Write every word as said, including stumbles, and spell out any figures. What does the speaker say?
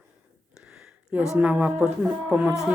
Jest mała pomocnica.